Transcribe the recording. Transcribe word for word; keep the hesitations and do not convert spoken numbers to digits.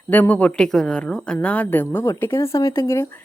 ദമ്മ് പൊട്ടിക്കുമെന്ന് പറഞ്ഞു. എന്നാൽ ആ ദമ്മ് പൊട്ടിക്കുന്ന സമയത്തെങ്കിലും.